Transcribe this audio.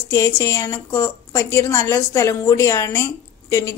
Stay ചെയ്യാനൊക്കെ പറ്റിയൊരു നല്ലൊരു സ്ഥലം കൂടിയാണ്. 20.